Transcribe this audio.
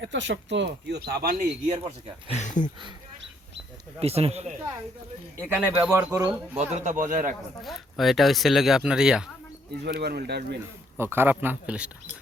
এত শক্ত। কি তাবান নেই গিয়ার পড়ছে কে? পিছনে। এখানে ব্যবহার করুন, ভদ্রতা বজায় রাখুন। ও, এটা হচ্ছে লাগে আপনার ইয়া। ইজবালি বার্মিল ডাস্টবিন। ও, খারাপ না প্লেসটা।